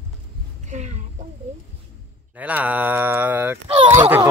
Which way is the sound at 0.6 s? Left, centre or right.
Right.